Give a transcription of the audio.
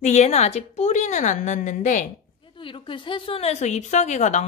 근데 얘는 아직 뿌리는 안 났는데 얘도 이렇게 새순에서 잎사귀가 난